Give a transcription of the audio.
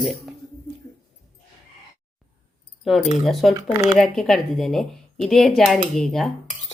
ನೋಡಿ, ಈಗ ಸ್ವಲ್ಪ ನೀರಾಕಿ ಕಡ್ದಿದ್ದೇನೆ. ಇದೇ ಜಾರಿಗೆ ಈಗ.